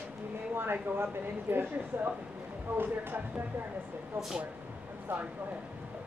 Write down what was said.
You may want to go up and introduce yourself. Oh, is there a question back there? I missed it. Go for it. I'm sorry. Go ahead.